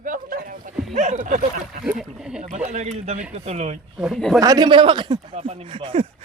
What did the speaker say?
Nabasa lagi yung damit ko tuloy. Ah, di ba? Papanimba.